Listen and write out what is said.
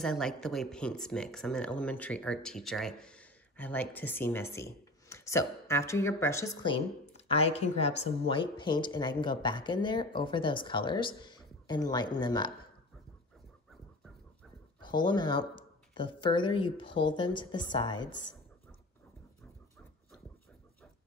I like the way paints mix. I'm an elementary art teacher. I like to see messy. So after your brush is clean, I can grab some white paint and I can go back in there over those colors and lighten them up. Pull them out. The further you pull them to the sides,